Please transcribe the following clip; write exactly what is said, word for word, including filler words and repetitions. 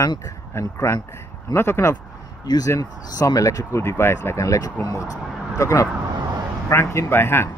Crank and crank. I'm not talking of using some electrical device like an electrical motor. I'm talking of cranking by hand.